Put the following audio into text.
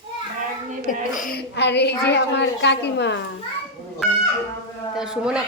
আর এই যে আমার কাকিমা। তা সুমন।